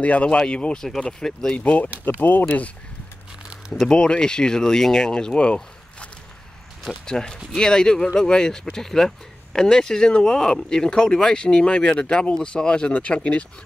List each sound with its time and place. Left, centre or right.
0.0 s speech: left; by 1.6 s centre
1.6 s speech: left
2.0 s speech: left
2.4 s speech: left
3.9 s speech: left
5.3 s a sound: left
7.1 s speech: centre